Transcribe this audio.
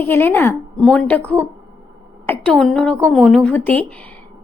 গেলে না মনটা খুব একটা অন্যরকম অনুভূতি।